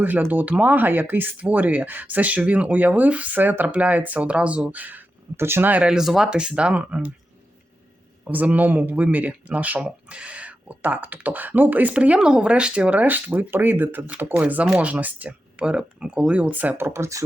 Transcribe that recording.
Вигляду от мага, який створює все, що він уявив, все трапляється одразу, починає реалізуватись, да, в земному вимірі нашому. Отак. Тобто, ну, із приємного, врешті-решт, ви прийдете до такої заможності, коли оце пропрацюєте.